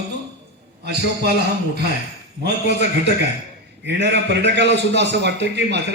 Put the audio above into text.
परंतु अश्वपाल हा मोठा आहे, महत्वाचा घटक आहे. येणाऱ्या पर्यटकाला सुद्धा असं वाटतं की.